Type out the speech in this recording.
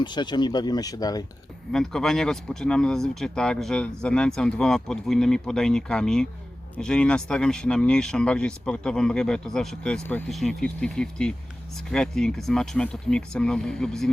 Trzecią i bawimy się dalej. Wędkowanie rozpoczynam zazwyczaj tak, że zanęcam dwoma podwójnymi podajnikami. Jeżeli nastawiam się na mniejszą, bardziej sportową rybę, to zawsze to jest praktycznie 50-50 skretting z match method mixem lub z innym.